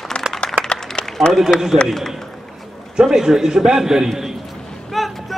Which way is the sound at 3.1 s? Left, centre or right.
Centre.